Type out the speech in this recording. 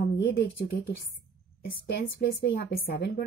हम ये देख चुके हैं कि टेंस प्लेस पे यहाँ पे 7 बढ़।